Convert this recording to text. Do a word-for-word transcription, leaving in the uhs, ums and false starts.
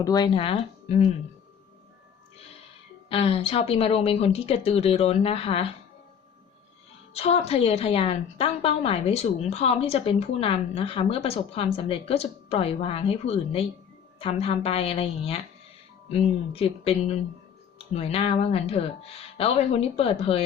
ด้วยนะ อืม อ่า ชาวปีมะโรงเป็นคนที่กระตือรือร้นนะคะ ชอบทะเยอทะยาน ตั้งเป้าหมายไว้สูง พร้อมที่จะเป็นผู้นำนะคะ เมื่อประสบความสำเร็จก็จะปล่อยวางให้ผู้อื่นได้ทำทำไปอะไรอย่างเงี้ย อืม คือเป็นหน่วยหน้าว่างั้นเถอะ แล้วก็เป็นคนที่เปิดเผย